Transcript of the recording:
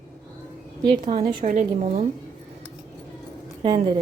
Bir tane şöyle limonun rendeledim.